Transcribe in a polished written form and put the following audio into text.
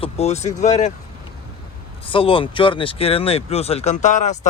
По усіх дверях. Салон чорний шкіряний плюс алькантара.